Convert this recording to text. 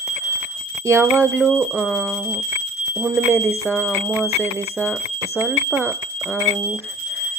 ಯಾವಾಗಲೂ ಹುಣ್ಣಿಮೆ ದಿವಸ, ಅಮಾವಾಸ್ಯೆ ದಿವಸ ಸ್ವಲ್ಪ.